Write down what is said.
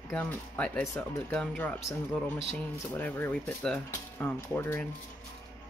Gum, like they sell the gumdrops in the little machines or whatever. We put the quarter in.